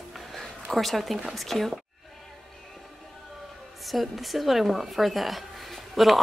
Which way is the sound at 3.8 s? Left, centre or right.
Centre.